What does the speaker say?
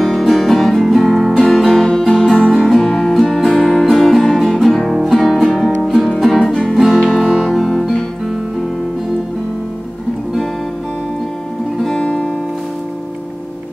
(no speech)